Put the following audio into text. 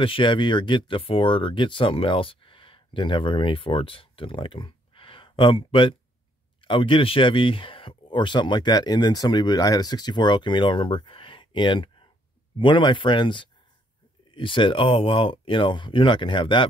A Chevy or get the Ford or get something else. Didn't have very many Fords. Didn't like them. But I would get a Chevy or something like that. And then somebody would, I had a 64 El Camino, I remember. And one of my friends, he said, oh, well, you know, you're not going to have that.